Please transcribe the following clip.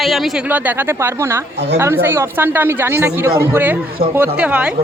তাই আমি সেগুলো আর দেখাতে পারবো না, কারণ সেই অপশানটা আমি জানি না কীরকম করে করতে হয়।